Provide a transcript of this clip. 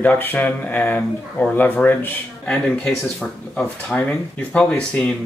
Reduction and or leverage, and in cases of timing. You've probably seen